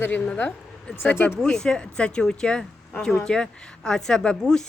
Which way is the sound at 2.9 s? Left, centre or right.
Left.